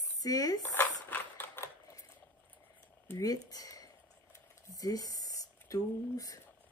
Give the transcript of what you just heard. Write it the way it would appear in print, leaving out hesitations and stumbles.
6, 8, 10, 12.